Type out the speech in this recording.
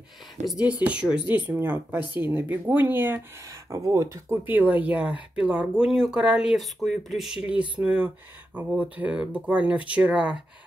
Здесь еще, здесь у меня вот посеяна бегония. Вот, купила я пеларгонию королевскую, плющелистную. Вот, буквально вчера.